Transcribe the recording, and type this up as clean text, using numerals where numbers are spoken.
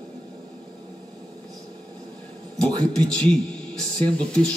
Vou repetir, sendo